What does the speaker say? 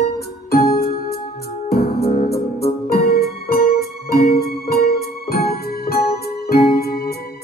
(no speech)